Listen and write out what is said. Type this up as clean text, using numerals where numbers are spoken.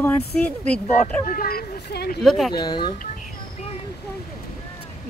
Want to see the big water? We're going to the sand. Look at.